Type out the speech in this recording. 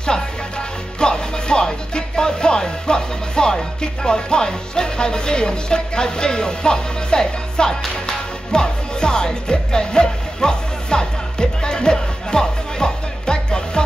Chassé. Cross, point, kick, ball, point, cross, point, kick, ball, point, Schritt, halbe Drehung, Schritt, halbe Drehung, cross, back, side, cross, side, hip and hip, cross, side, hip and hip, cross, cross, backward, cross.